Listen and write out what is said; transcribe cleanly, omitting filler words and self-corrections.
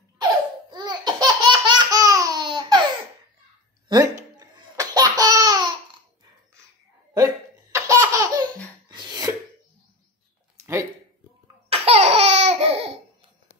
Hey. Hey. Hey.